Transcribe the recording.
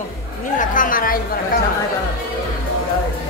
Mira la cámara ahí para acá.